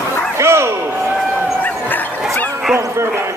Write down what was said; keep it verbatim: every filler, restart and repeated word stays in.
Go! From Fairbanks.